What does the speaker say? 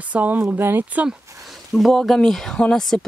Sa ovom lubenicom. Boga mi, ona se